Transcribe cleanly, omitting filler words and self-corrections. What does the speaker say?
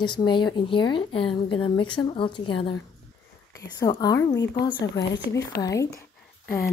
This mayo in here, and we're gonna mix them all together. Okay, so our meatballs are ready to be fried, and